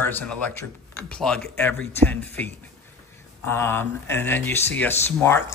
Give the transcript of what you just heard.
An electric plug every 10 feet. And then you see a smart